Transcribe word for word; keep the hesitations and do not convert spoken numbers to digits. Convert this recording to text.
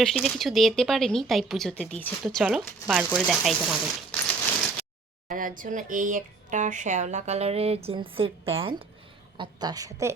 ষষ্ঠীতে কিছু দিতে পারেনি, তাই পুজোতে দিয়েছে। তো চলো বার করে দেখাই তোমাদেরকে। তার জন্য এই একটা শ্যাওলা কালারের জিন্সের প্যান্ট আর তার সাথে।